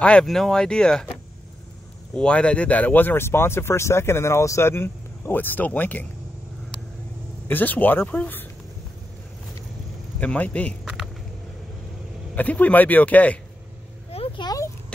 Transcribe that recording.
I have no idea why that did that. It wasn't responsive for a second, and then all of a sudden, oh, it's still blinking. Is this waterproof? It might be. I think we might be okay. Okay.